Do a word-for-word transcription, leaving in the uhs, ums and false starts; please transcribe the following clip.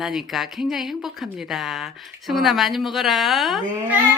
만나니까 굉장히 행복합니다. 승훈아 많이 먹어라. 네.